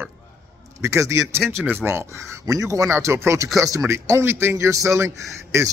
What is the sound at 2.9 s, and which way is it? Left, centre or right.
Speech, right.